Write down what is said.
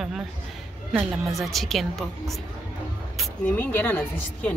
Mama, na alama za chicken pox. Ni mingi hata nazisikia.